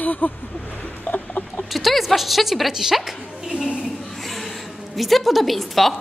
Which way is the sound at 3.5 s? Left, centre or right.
Right.